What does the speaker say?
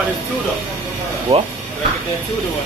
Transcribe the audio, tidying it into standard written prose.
What? Can I get the two one?